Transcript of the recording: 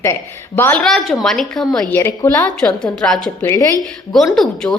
Balaraj ಮಣಿಕಂ ಎರೆಕುಲ, Chandan Raj Pillai, ಗೊಂಡು.